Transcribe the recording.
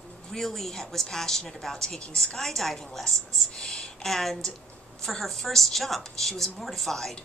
Really was passionate about taking skydiving lessons. And for her first jump, she was mortified.